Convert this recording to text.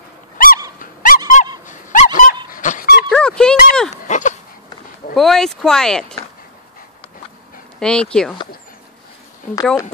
Good girl, Kenya. Boys, quiet. Thank you. And don't